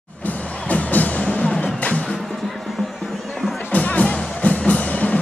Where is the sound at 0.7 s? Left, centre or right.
Left.